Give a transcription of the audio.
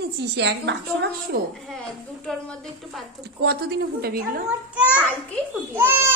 এক বাক্স বাক্স। হ্যাঁ, দুটোর মধ্যে একটু পার্থক্য। কতদিনে ফুটাবি এগুলো? কালকেই ফুটিয়ে দেবো।